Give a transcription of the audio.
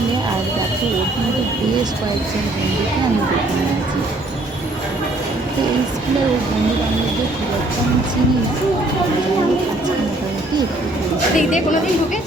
আর দেখো, ওর কিন্তু বেশ কয়েকজন বন্ধুকে আমি দেখে নিয়েছি। তো এই স্কুলের ওর বন্ধু বান্ধবদের খুব একটা আমি চিনি না, যাই হোক, আজকে মোটামুটি একটু পরিচয়। দিক দিয়ে কোনোদিন ঢুকে।